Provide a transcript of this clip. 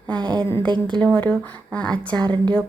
എന്തെങ്കിലും ഒരു അച്ചാറിന്റെയോ.